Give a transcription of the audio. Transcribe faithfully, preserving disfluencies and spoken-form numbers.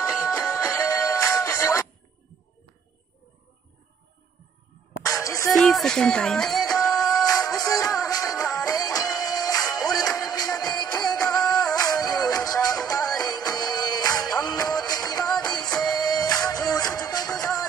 See you second time.